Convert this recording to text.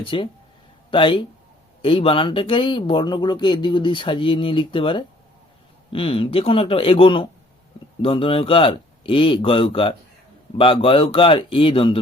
তাই এই বানানটাকেই বর্ণগুলোকে এদিক ওদিক সাজিয়ে নিয়ে লিখতে পারে। যে কোনো একটা এগোনো, দন্তনয়কার এ গয়কার বা গয়কার এ দন্ত।